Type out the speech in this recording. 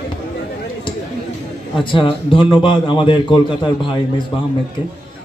আচ্ছা, ধন্যবাদ আমাদের কলকাতার ভাই মেজবাহ আহমেদকে।